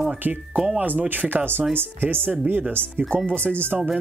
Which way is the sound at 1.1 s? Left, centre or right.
Right.